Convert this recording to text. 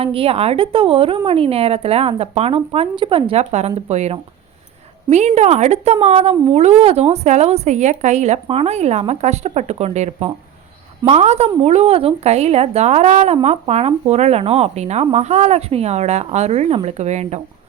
வாங்கி அடுத்த ஒரு மணி நேரத்தில் அந்த பணம் பஞ்சு பஞ்சாக பறந்து போயிடும். மீண்டும் அடுத்த மாதம் முழுவதும் செலவு செய்ய கையில் பணம் இல்லாமல் கஷ்டப்பட்டு கொண்டிருப்போம். மாதம் முழுவதும் கையில் தாராளமாக பணம் புரளணும் அப்படின்னா மகாலட்சுமியோட அருள் நம்மளுக்கு வேண்டும்.